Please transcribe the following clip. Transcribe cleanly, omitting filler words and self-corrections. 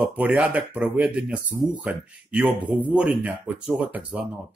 Порядок проведення слухань і обговорення оцього так званого.